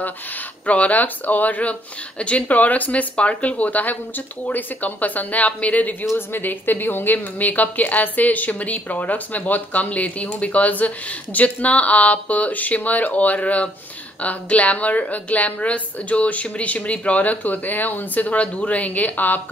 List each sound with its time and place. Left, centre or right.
0.7 s a woman's voice: left
6.1 s a woman's voice: left